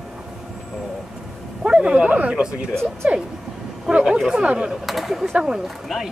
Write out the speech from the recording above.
これでもどうなん広すぎるやろ。ちっちゃい。これ大きくなる。大きくした方がいいんですか？ない。